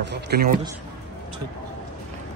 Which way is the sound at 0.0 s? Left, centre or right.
Right.